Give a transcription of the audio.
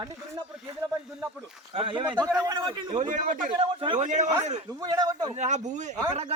బండి దున్నినప్పుడు, కేజీల బండి దున్నినప్పుడు ఏమైంది? ఎవరు ఎడగొట్టిర్రు? ఎవరు ఎడగొట్టిర్రు? నువ్వు ఎడగొట్టావు. నా భూమి ఎకరా.